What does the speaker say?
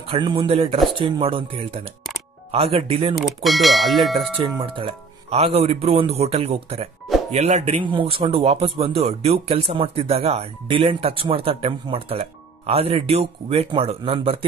ಕಣ್ಣು ಮುಂದೆಲೆ dress change ಮಾಡು ಅಂತ ಹೇಳ್ತಾನೆ. ಆಗ ಡಿಲೇನ್ ಒಪ್ಕೊಂಡು ಅಲ್ಲೇ ಡ್ರೆಸ್ ಚೇಂಜ್ ಮಾಡ್ತಾಳೆ. ಆಗ ಅವರಿಬ್ರು ಒಂದು ಹೋಟೆಲ್ಗೆ ಹೋಗ್ತಾರೆ. ಎಲ್ಲ ಡ್ರಿಂಕ್ ಮುಗಿಸ್ಕೊಂಡು ವಾಪಸ್ ಬಂದು ಡ್ಯೂಕ್ ಕೆಲಸ ಮಾಡ್ತಿದ್ದಾಗ ಡಿಲೇನ್ ಟಚ್ ಮಾಡ್ತಾ ಟೆಂಪ್ಟ್ ಮಾಡ್ತಾಳೆ. ಆದ್ರೆ ಡ್ಯೂಕ್ ವೇಟ್ ಮಾಡು, ನಾನ್ ಬರ್ತೀನಿ.